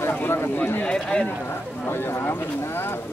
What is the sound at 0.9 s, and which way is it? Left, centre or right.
Speech, centre.